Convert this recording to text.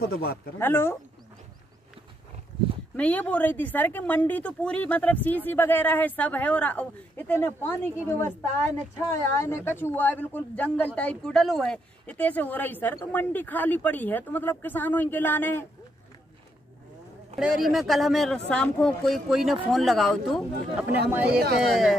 तो बात करो। हेलो, मैं ये बोल रही थी सर कि मंडी तो पूरी मतलब सीसी वगैरह है, सब है, और इतने पानी की व्यवस्था है, न छाया है न कछुआ है, बिल्कुल जंगल टाइप को डलो है, इतने से हो रही सर। तो मंडी खाली पड़ी है, तो मतलब किसानों के लाने है। डेयरी में कल हमें शाम को कोई ने फोन लगाओ तो अपने हमारे एक।